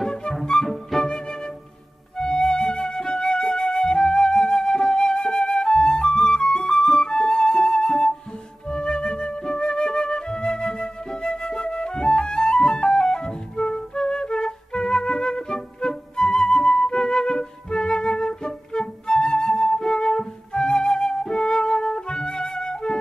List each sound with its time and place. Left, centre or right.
0.1 s music: centre
0.7 s music: centre
1.0 s flute: centre